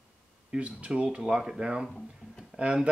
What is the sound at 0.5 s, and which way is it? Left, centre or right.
Speech, right.